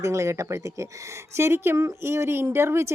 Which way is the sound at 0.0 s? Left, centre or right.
Right.